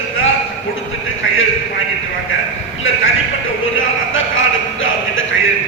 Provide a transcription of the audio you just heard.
இருந்தா கொடுத்துட்டு கையெழுத்து வாங்கிட்டு வாங்க. இல்ல தனிப்பட்ட ஒரு ஆள் அந்த கார்டு கொடுத்து அவர்கிட்ட கையெழுத்து.